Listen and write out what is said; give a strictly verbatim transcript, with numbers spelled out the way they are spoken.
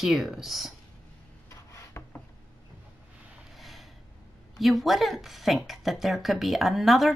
Q's. You wouldn't think that there could be another